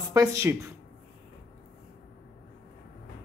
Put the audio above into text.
Spaceship.